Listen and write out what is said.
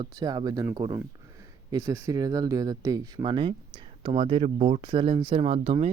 হচ্ছে আবেদন করুন। এসএসসি রেজাল্ট 2023, মানে তোমাদের বোর্ড চ্যালেঞ্জের মাধ্যমে।